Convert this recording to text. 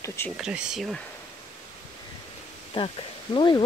Очень красиво. Так, ну и